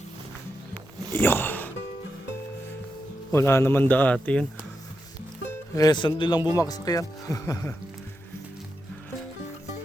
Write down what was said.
Yo. Wala naman dati yun. Recently lang bumaksak yan.